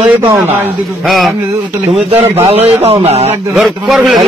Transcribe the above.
পাও না। তুমি তো আর ভালোই পাও না।